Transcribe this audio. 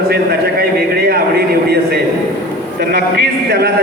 असेल, त्याच्या काही वेगळे आवडी निवडी असेल, तर नक्कीच त्याला.